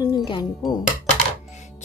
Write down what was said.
넣는 게 아니고.